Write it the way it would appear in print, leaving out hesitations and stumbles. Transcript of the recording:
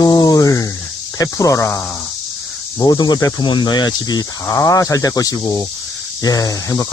베풀어라. 모든 걸 베푸면 너의 집이 다 잘 될 것이고, 예, 행복한.